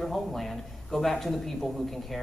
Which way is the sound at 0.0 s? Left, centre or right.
Centre.